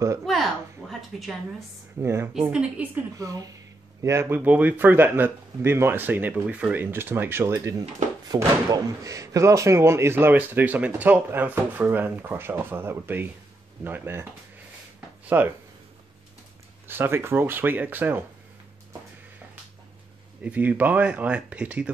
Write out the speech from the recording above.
But well, we'll have to be generous. Yeah, he's gonna grow. Yeah, we threw that in the. We might have seen it, but we threw it in just to make sure that it didn't fall out the bottom. Because the last thing we want is Lois to do something at the top and fall through and crush Arthur. That would be nightmare. So, Savic Royal Suite XL. If you buy, I pity the